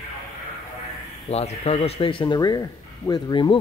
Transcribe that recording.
Lots of cargo space in the rear with removable.